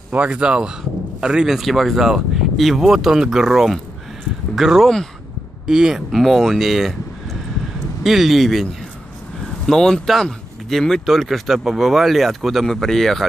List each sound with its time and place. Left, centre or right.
0.1 s speech: right; by 8.6 s centre
9.7 s speech: centre